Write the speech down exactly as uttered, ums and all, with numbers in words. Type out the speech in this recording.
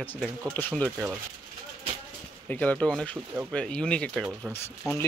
দেখেন কত সুন্দর একটা কালার, এই কালারটাও অনেক ইউনিক একটা colour friends. Only.